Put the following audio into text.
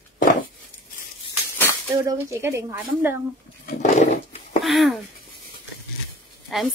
Đưa cho chị cái điện thoại bấm đơn. Em.